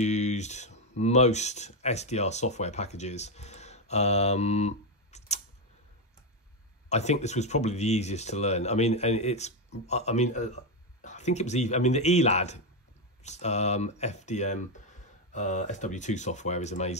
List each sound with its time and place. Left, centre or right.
0.0 s speech: left
6.9 s speech: left